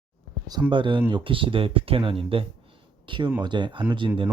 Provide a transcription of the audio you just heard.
선발은 요키시 대 뷰캐넌인데 키움 어제 안우진.